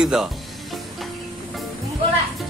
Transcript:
To. Engko lek.